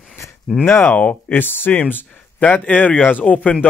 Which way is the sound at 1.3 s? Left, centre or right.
Left.